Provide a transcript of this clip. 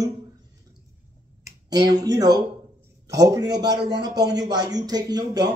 And, you know, hopefully nobody run up on you while you taking your dump.